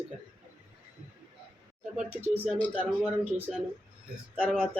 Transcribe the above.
పుట్టపర్తి చూశాను, ధర్మవరం చూశాను, తర్వాత.